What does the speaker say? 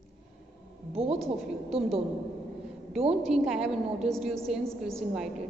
Both of you, तुम दोनों। Don't think I haven't noticed you since, Chris invited.